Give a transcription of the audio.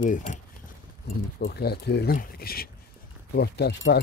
Bőven. Nem tudok el tőlem, kis flottás pár.